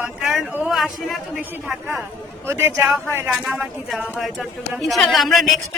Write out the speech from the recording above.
কারণ ও আসে না তো বেশি ঢাকা, ওদের যাওয়া হয় রাঙামাটি যাওয়া হয়, চট্টগ্রাম। ইনশাআল্লাহ আমরা নেক্সট।